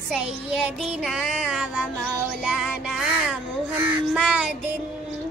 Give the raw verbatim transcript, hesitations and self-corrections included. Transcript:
सय्यदिना व मौलाना मुहम्मदिन।